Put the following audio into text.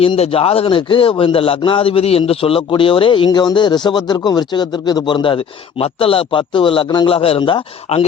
இந்த ஜாதகனுக்கு இந்த லக்னாதிபதி என்று சொல்லக்கூடியவரே இங்கே வந்து ரிஷபத்திற்கும் விருச்சிகத்திற்கும் இது பொருந்தாது. மற்ற 10 லக்னங்களாக இருந்தால் அங்கே